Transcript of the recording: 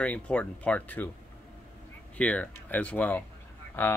Very important part too here as well.